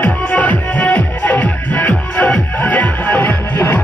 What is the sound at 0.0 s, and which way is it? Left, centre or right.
Music, centre.